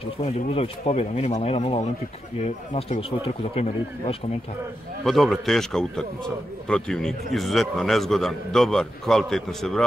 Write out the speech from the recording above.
Gospodin Derguzović, pobjeda minimalna 1-0, Olimpik je nastavio svoju trku za Premier ligu. Vaš komentar? Pa dobro, teška utakmica. Protivnik izuzetno nezgodan, dobar, kvalitetno se brani.